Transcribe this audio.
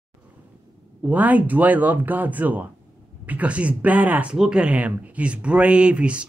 Why do I love Godzilla? Because he's badass. Look at him. He's brave, he's